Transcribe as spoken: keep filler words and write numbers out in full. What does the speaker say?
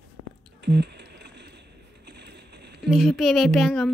Mi is pé vé pé engem.